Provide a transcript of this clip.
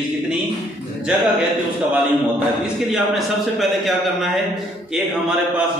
कितनी जगह कहते हैं उसका वॉल्यूम होता है। तो इसके लिए आपने सबसे पहले क्या करना है, एक हमारे पास।